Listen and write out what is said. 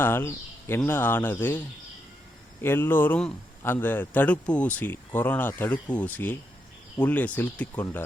என்ன ஆனது? எல்லோரும் அந்த தடுப்பு ஊசி, கொரோனா தடுப்பு ஊசியை உள்ளே செலுத்தி கொண்டார்.